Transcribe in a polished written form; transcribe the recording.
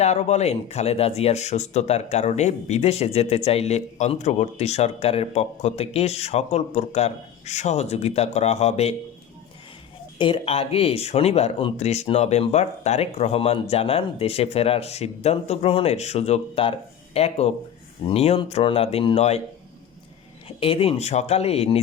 আরও বলেন, খালেদা জিয়ার সুস্থতার কারণে বিদেশে যেতে চাইলে অন্তর্বর্তী সরকারের পক্ষ থেকে সকল প্রকার সহযোগিতা করা হবে। এর আগে শনিবার 29 নভেম্বর তারেক রহমান জানান, দেশে ফেরার সিদ্ধান্ত গ্রহণের সুযোগ তার একক নিয়ন্ত্রণাধীন নয়। এদিন সকালে।